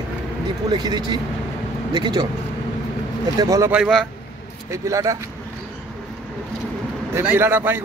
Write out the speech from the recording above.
ଦୀପୁ ଲେଖିଦେଇଛି। ଦେଖିଛ କେତେ ଭଲ ପାଇବା ଏଇ ପିଲାଟା ପାଇଁ।